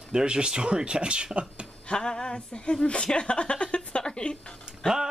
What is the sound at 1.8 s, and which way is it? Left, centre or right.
Speech, left.